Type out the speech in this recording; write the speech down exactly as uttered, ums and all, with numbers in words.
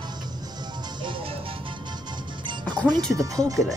According to the Pokedex,